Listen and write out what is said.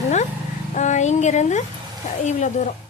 இங்கேருந்து இவ்வளோ தூரம்.